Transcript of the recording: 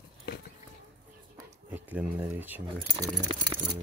Eklemleri için gösteriyor.